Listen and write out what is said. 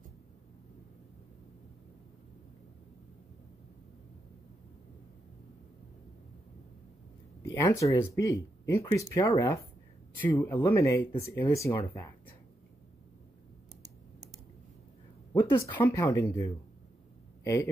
The answer is B, increase PRF to eliminate this aliasing artifact. What does compounding do? A,